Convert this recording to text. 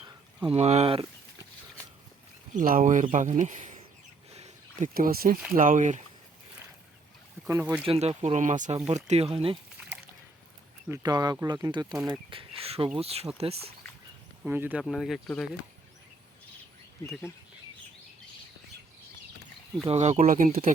আমার লাউয়ের বাগানে। দেখতে পাচ্ছেন লাউয়ের এখনো পর্যন্ত পুরো মাচা ভর্তি হয়নি। ডগাগুলো কিন্তু অনেক সবুজ সতেজ। আমি যদি আপনাদেরকে একটু দেখেন ডগাগুলো কিন্তু।